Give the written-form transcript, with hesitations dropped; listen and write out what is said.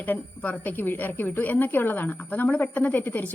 പുറത്തേക്ക് ഇറക്കി വിട്ടു എന്നൊക്കെയുള്ളതാണ്. അപ്പൊ നമ്മൾ പെട്ടെന്ന് തെറ്റിദ്ധരിച്ചു.